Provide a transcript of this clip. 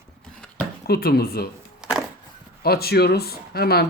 Kutumuzu açıyoruz. Hemen.